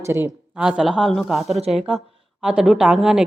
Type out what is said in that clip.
ఆ సలహాలను ఖాతరు చేయక అతడు టాంగా.